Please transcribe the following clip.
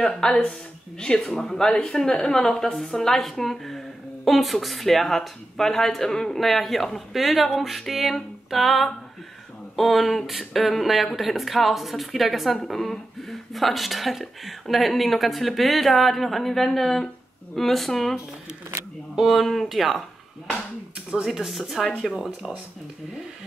Alles schier zu machen, weil ich finde immer noch, dass es so einen leichten Umzugsflair hat, weil halt, naja, hier auch noch Bilder rumstehen, da. Und, naja, gut, da hinten ist Chaos, das hat Frieda gestern veranstaltet. Und da hinten liegen noch ganz viele Bilder, die noch an die Wände müssen. Und ja, so sieht es zurzeit hier bei uns aus.